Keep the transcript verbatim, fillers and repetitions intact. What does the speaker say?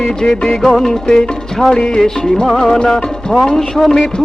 যে দিগন্তে ছাড়িয়ে সীমানা, হংস মিথুন।